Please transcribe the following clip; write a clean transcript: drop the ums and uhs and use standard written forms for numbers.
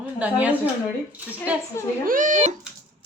Dhaniya. ನೋಡಿ.